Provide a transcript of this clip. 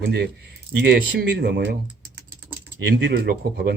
근데 이게 10mm 넘어요. MD를 놓고 박은.